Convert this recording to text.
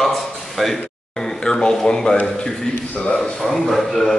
Shots. I airballed one by 2 feet, so that was fun, but